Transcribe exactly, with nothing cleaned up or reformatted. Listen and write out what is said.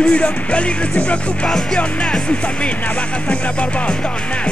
Vivir en peligro y sin preocupaciones. Usa mi navaja, sangre por botones.